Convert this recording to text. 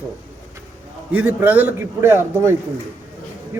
ఇది ప్రజలకు ఇప్పుడే అర్థమవుతుంది.